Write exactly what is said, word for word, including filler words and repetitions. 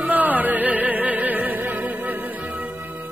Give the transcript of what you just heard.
Mare.